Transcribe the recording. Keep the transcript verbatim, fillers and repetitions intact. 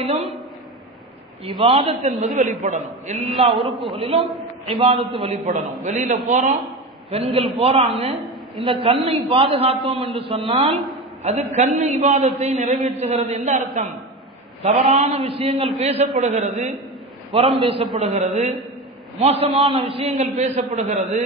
இபாதத் என்பது வெளிப்படணும். எல்லா உறுப்புகளிலும் இபாதத்து வெளிப்படணும். வெளியில போறோம், பெண்கள் போறாங்க, இந்த கண்ணை பாதுகாத்தோம் என்று சொன்னால் அது கண் இபாதத்தை நிறைவேற்றுகிறது என்று அர்த்தம். தவறான விஷயங்கள் பேசப்படுகிறது, புறம் பேசப்படுகிறது, மோசமான விஷயங்கள் பேசப்படுகிறது.